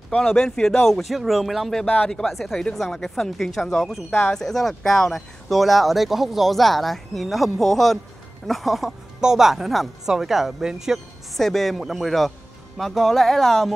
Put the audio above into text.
Còn ở bên phía đầu của chiếc R15 V3 thì các bạn sẽ thấy được rằng là cái phần kính chắn gió của chúng ta sẽ rất là cao này. Rồi là ở đây có hốc gió giả này, nhìn nó hầm hố hơn, nó to bản hơn hẳn so với cả bên chiếc CB150R. Mà có lẽ là một